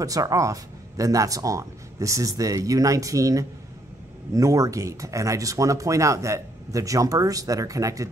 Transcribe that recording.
Inputs are off, then that's on. This is the U19 NOR gate, and I just want to point out that the jumpers that are connected